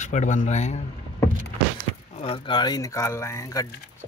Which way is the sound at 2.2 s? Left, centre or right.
Left.